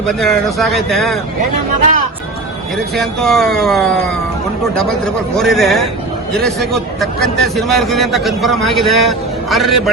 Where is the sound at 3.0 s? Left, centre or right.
Centre.